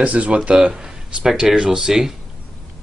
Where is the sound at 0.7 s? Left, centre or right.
Centre.